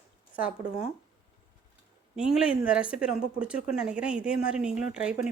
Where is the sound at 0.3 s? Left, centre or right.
Centre.